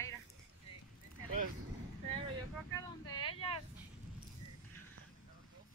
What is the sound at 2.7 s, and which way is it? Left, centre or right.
Vehicle, centre.